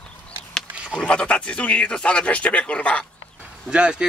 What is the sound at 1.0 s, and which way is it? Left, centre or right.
Speech, left.